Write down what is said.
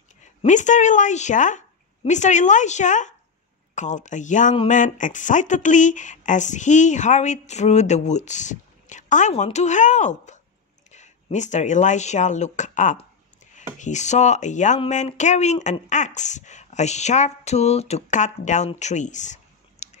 "Mr. Elisha! Mr. Elisha!" called a young man excitedly as he hurried through the woods. "I want to help." Mr. Elisha looked up. He saw a young man carrying an axe, a sharp tool to cut down trees.